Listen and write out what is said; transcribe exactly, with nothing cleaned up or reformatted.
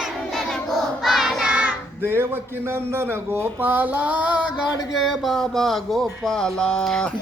Devaki Nandan Gopala, Gadge Baba Gopala.